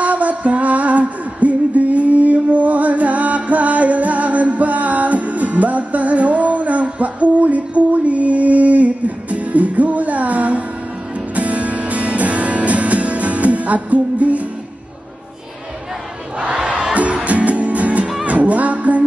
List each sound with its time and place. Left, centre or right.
0.0 s music: right
16.3 s music: right